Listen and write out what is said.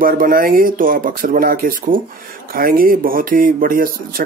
बार बनाएंगे तो आप अक्सर बना के इसको खाएंगे, बहुत ही बढ़िया।